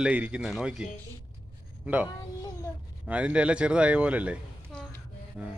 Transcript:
ഇരിക്കുന്നത് നോക്കി ഉണ്ടോ? അതിന്റെ ഇല ചെറുതായ പോലല്ലേ?